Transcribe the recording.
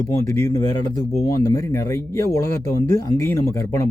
இருப்போம், திடீர்னு வேறு இடத்துக்கு போவோம். அந்த மாதிரி நிறைய உலகத்தை வந்து அங்கேயும் நம்ம கற்பனை.